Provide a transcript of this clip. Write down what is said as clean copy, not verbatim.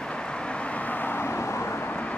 (no speech)